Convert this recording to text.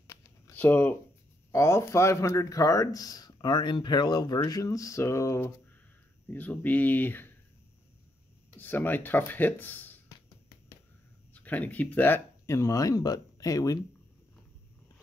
So all 500 cards are in parallel versions, so these will be semi-tough hits. So kind of keep that in mind, but hey, we